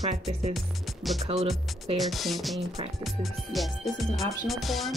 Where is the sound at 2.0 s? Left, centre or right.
Centre.